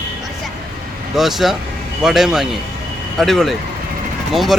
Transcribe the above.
ദോശ വടയും വാങ്ങി. അടിപൊളി. മോൻ.